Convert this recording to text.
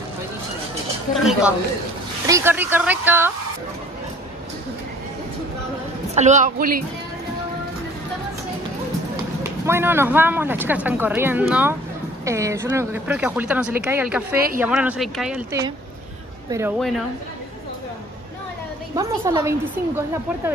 Qué rico. Rico, rico, rico. Saluda a Juli. Bueno, nos vamos, las chicas están corriendo. Yo lo único que espero es que a Julita no se le caiga el café y a Mora no se le caiga el té. Pero bueno. Vamos a la 25, es la puerta.